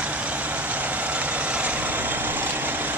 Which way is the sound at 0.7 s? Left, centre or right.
Right.